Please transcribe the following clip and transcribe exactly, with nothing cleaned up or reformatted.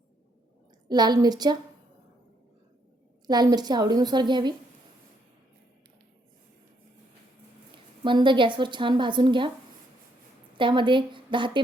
लाल मिरच्या, लाल मिरची आवडीनुसार घ्यावी. मंद गॅसवर छान भाजून घ्या. त्यामध्ये दहा ते